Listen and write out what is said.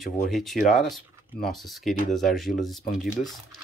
Eu vou retirar as nossas queridas argilas expandidas.